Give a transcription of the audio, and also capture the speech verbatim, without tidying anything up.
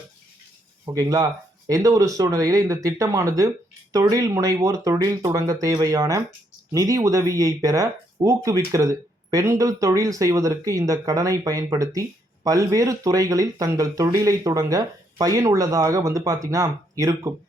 ஓகேங்களா? எந்த ஒரு சூழ்நிலையில இந்த திட்டமானது தொழில் முனைவோர் தொழில் தொடங்க தேவையான நிதி உதவியை பெற ஊக்குவிக்கிறது. பெண்கள் தொழில் செய்வதற்கு இந்த கடனை பயன்படுத்தி பல்வேறு துறைகளில் தங்கள் தொழிலை தொடங்க பயனுள்ளதாக வந்து பார்த்தீங்கன்னா இருக்கும்.